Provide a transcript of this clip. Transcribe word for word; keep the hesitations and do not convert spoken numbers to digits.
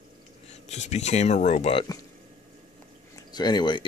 Just became a robot. So anyway.